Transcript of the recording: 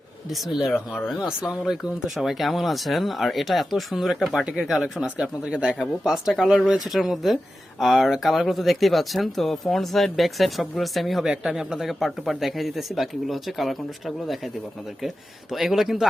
বিসমিল্লাহির রহমানির রহিম। আসসালামু আলাইকুম। তো সবাই কেমন আছেন? আর এটা এত সুন্দর একটা বাটিকের কালেকশন আজকে আপনাদেরকে দেখাবো। পাঁচটা কালার রয়েছে এটার মধ্যে, আর কালারগুলো তো দেখতেই পাচ্ছেন। তো front side, back side সবগুলো সেমই হবে। একটা আমি আপনাদেরকে part two part দেখাই দিতেছি, বাকিগুলো হচ্ছে কালার কন্ট্রাস্টগুলো দেখাই দেবো আপনাদেরকে। তো এগুলো কিন্তু